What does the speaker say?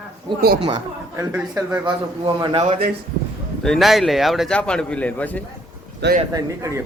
કૂવામાં. એટલે વિશાલભાઈ પાછો કૂવામાં નાવા જઈશ તો એ નાઈ લે, આપણે ચા પાણી પી લે, પછી તૈયાર થઈને નીકળીએ.